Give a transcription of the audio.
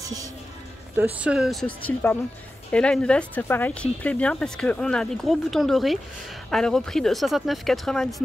De ce style, pardon. Et là, une veste, pareil, qui me plaît bien parce qu'on a des gros boutons dorés. Alors, au prix de 69,99.